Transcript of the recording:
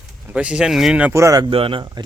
પછી છે ને નીરના પૂરા રાખી દેવાના.